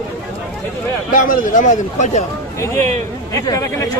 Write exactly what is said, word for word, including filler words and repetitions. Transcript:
আমার দেন, আমার দেন, কয়টা? এই যে একটা রাখেন।